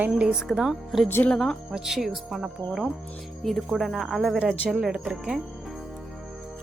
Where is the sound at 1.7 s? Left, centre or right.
Centre.